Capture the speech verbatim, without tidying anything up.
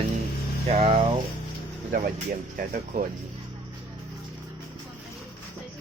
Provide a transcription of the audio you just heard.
เช้า สวัสดียามเช้าทุกคน